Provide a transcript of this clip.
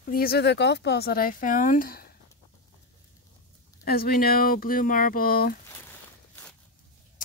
These are the golf balls that I found. As we know, blue marble.